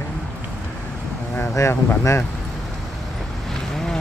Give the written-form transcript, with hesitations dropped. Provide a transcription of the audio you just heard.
À, thấy không, không lạnh ha.